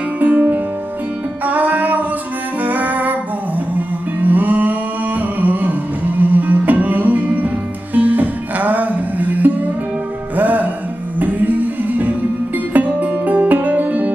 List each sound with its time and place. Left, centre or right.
0.2 s music: right